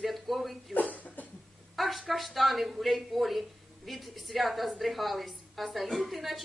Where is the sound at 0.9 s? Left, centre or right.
Left.